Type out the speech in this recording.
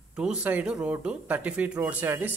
Two side road 30 feet roads అండి.